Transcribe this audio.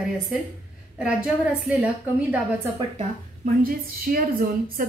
असेल. राज्यावर असलेला कमी दाबाचा पट्टा म्हणजेच शिअर झोन.